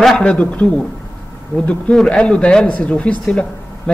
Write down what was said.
راح لدكتور والدكتور قال له dialysis و fistula.